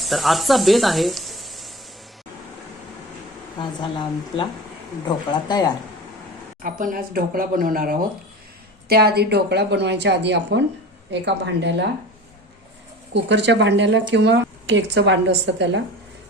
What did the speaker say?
तर आजचा बेत आहे. हा झाला आपला ढोकळा तयार. आपण आज ढोकळा बनवणार आहोत. त्याआधी ढोकळा बनवायच्या आधी आपण एका भांड्याला, कुकरच्या भांड्याला किंवा केकचं भांडं असतं त्याला.